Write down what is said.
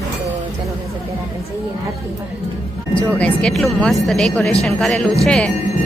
તો ચલો ગાઈસ, અત્યારે આપણે જઈએ આરતીમાં. જો ગાઈસ, કેટલું મસ્ત ડેકોરેશન કરેલું છે.